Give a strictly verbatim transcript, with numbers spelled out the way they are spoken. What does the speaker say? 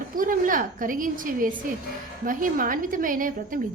కర్పూరంలా కరిగించి వేసే మహిమాన్వితమైన వ్రతం ఇది.